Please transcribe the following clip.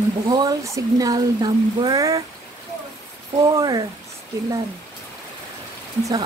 Bohol signal number 4. Stilan. Sa.